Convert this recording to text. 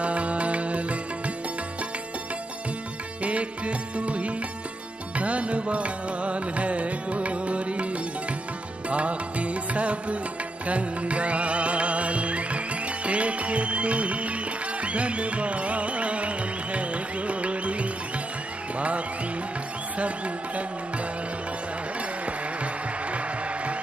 एक तू ही धनवान है गोरी, बाकी सब कंगाल। एक तू ही धनवान है गोरी, बाकी सब कंगाल।